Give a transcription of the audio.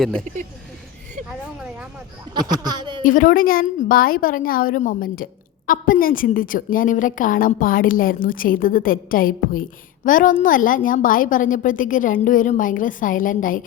ഇവരോട് ഞാൻ ബായ് പറഞ്ഞ ആ ഒരു മൊമെൻറ്റ് അപ്പം ഞാൻ ചിന്തിച്ചു, ഞാൻ ഇവരെ കാണാൻ പാടില്ലായിരുന്നു, ചെയ്തത് തെറ്റായിപ്പോയി. വേറെ ഒന്നുമല്ല, ഞാൻ ബായ് പറഞ്ഞപ്പോഴത്തേക്ക് രണ്ടുപേരും ഭയങ്കര സൈലന്റായി.